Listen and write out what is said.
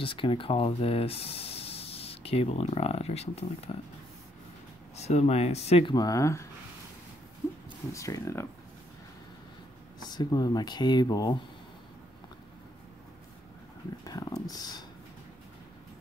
Just going to call this cable and rod or something like that. So my sigma, let me straighten it up. Sigma of my cable, 100 pounds.